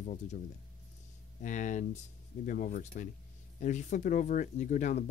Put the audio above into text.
Voltage over there. And maybe I'm over explaining. And if you flip it over and you go down the